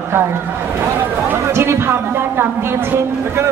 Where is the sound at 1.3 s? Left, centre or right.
Right.